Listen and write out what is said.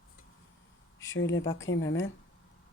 Şöyle bakayım hemen.